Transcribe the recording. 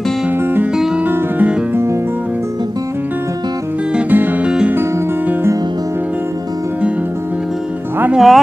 I'm